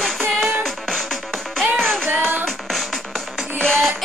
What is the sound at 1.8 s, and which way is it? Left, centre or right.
Child singing, centre.